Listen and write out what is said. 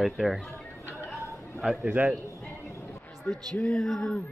Right there. Is that the gym?